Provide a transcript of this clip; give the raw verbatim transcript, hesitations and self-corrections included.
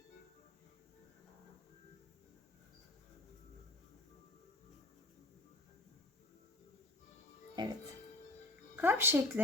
Evet. Kalp şekli.